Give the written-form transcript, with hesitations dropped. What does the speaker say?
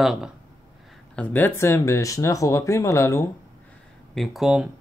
4. אז בעצם בשני החורפים הללו, במקום